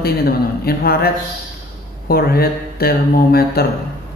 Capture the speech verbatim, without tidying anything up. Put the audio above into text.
Ini teman-teman, infrared forehead thermometer.